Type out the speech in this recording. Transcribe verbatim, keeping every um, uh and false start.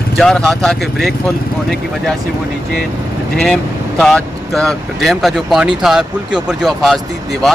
जा रहा था कि ब्रेक फेल होने की वजह से वो नीचे डैम था, डैम का जो पानी था पुल के ऊपर जो हिफाजती दीवार।